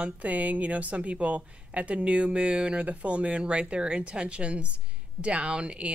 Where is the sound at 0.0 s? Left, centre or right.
Right.